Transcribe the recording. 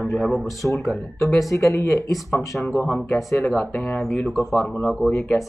जो है वो वसूल कर लें। तो बेसिकली ये इस फंक्शन को हम कैसे लगाते हैं, VLOOKUP formula को, और ये कैसे।